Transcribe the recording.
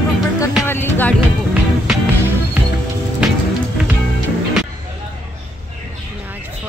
ऊपर करने वाली गाड़ियों को। मैं आज।